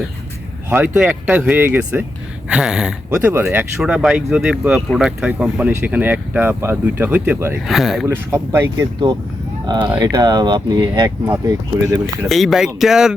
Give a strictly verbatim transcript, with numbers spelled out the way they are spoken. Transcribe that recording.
হয়তো একটাই হয়ে গেছে। হ্যাঁ হ্যাঁ হতে পারে একশোটা বাইক যদি প্রোডাক্ট হয় কোম্পানি, সেখানে একটা বা দুইটা হইতে পারে, কিন্তু তাই বলে সব বাইকের তো আহ, এটা আপনি এক মাপে করে দেবেন সেটা এই বাইকটার।